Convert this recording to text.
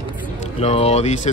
Lo dice.